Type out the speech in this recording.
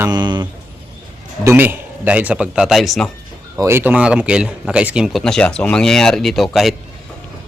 Ng dumi dahil sa pagta-tiles, no. O ito mga kamukil, naka-skim coat na siya. So ang mangyayari dito, kahit